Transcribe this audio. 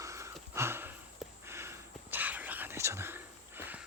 잘 올라가네 저는.